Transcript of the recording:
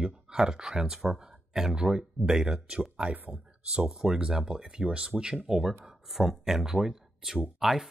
How to transfer Android data to iPhone. So for example, if you are switching over from Android to iPhone,